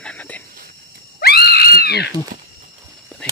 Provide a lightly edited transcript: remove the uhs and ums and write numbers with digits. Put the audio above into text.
Natin. Patay.